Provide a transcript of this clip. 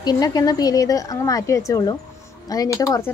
സ്കിന്നൊക്കെ ഒന്ന് പീൽ ചെയ്ത് അങ്ങ് മാറ്റി വെച്ചോളൂ. അത് കഴിഞ്ഞിട്ട് കുറച്ച്.